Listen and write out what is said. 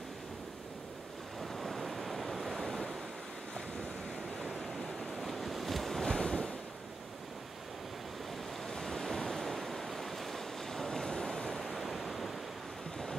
(no speech)